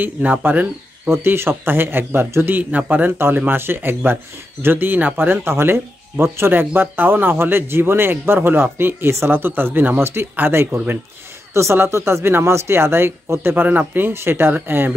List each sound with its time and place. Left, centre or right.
0.0 s speech: right